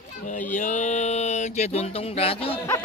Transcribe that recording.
Yog nce tus ntoo nrad xwb.